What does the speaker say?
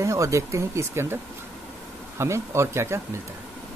हैं और देखते हैं कि इसके अंदर हमें और क्या क्या मिलता है।